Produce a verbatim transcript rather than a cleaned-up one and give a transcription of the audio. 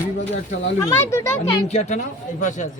একটা লালু। আমার দুটো। নিমকি একটা নাও, এই পাশে আছে।